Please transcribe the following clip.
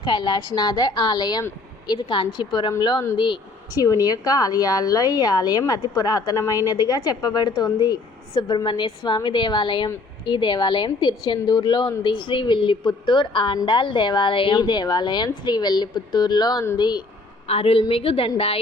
కైలాసనాథర్ ఆలయం. ఇది కాంచీపురంలో ఉంది. శివుని యొక్క ఆలయాల్లో ఈ ఆలయం అతి పురాతనమైనదిగా చెప్పబడుతుంది. సుబ్రహ్మణ్య స్వామి దేవాలయం. ఈ దేవాలయం తిరుచెందూరులో ఉంది. శ్రీ విల్లిపుత్తూర్ ఆండాల్ దేవాలయం. ఈ దేవాలయం శ్రీ విల్లిపుత్తూరులో ఉంది. అరుల్మిగు.